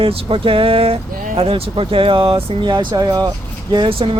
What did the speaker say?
축복해. 네. 아들 축복해요. 승리하셔요. 예수님.